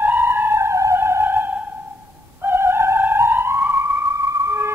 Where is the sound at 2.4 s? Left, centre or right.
Right.